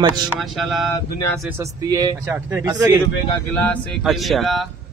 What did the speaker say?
माशाल्लाह दुनिया से सस्ती है। अच्छा, कितने? 20 रुपए का गिलास है केले का।